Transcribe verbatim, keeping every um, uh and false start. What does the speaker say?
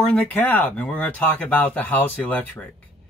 We're in the cab and we're going to talk about the House Electric.